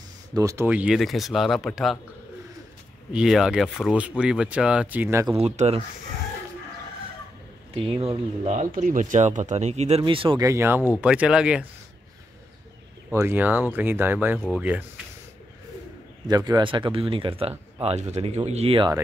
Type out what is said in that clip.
दोस्तों ये देखें सलारा पट्ठा, ये आ गया फिरोजपुरी बच्चा, चीना कबूतर तीन और लालपरी बच्चा पता नहीं किधर मिस हो गया। यहाँ वो ऊपर चला गया और यहाँ वो कहीं दाएं बाएं हो गया, जबकि वो ऐसा कभी भी नहीं करता। आज पता नहीं क्यों ये आ रहा है।